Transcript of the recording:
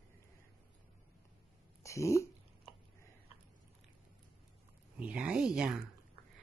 ¿Sí? Mira ella.